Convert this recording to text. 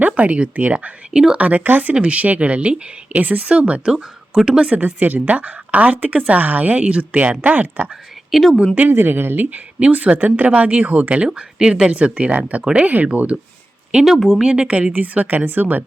ಪಡೆಯುತ್ತೀರಾ. ಇನ್ನು ಹಣಕಾಸಿನ ವಿಷಯಗಳಲ್ಲಿ ಯಶಸ್ಸು ಮತ್ತು ಕುಟುಂಬ ಸದಸ್ಯರಿಂದ ಆರ್ಥಿಕ ಸಹಾಯ ಇರುತ್ತೆ ಅಂತ ಅರ್ಥ. ಇನ್ನು ಮುಂದಿನ ದಿನಗಳಲ್ಲಿ ನೀವು ಸ್ವತಂತ್ರವಾಗಿ ಹೋಗಲು ನಿರ್ಧರಿಸುತ್ತೀರಾ ಅಂತ ಕೂಡ ಹೇಳ್ಬೋದು. ಇನ್ನು ಭೂಮಿಯನ್ನು ಖರೀದಿಸುವ ಕನಸು.